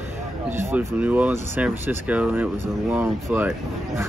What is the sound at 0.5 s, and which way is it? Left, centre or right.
Speech, centre.